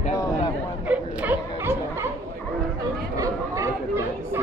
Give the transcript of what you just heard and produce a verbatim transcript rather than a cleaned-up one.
No, that one that we were gonna go to.